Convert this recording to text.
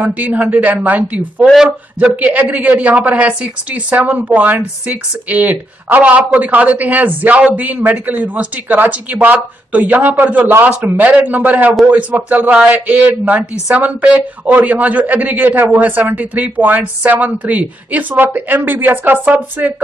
1794, जबकि एग्रीगेट यहां पर है 67.68। अब आपको दिखा देते हैं जियाउद्दीन मेडिकल यूनिवर्सिटी कराची की बात, तो यहां पर जो last merit number है वो इस वक्त चल रहा है 897 पे और यहां जो एग्रीगेट है वो है 73.73। इस वक्त MBBS का सबसे